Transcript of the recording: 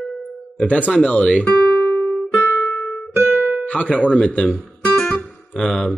If that's my melody, how can I ornament them?